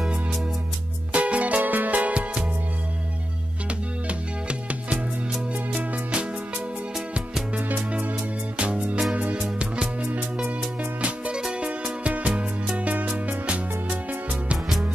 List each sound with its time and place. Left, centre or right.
1.1 s music: right
4.1 s music: right
7.5 s music: right
8.5 s music: right
9.4 s music: right
9.9 s music: right
11.3 s music: right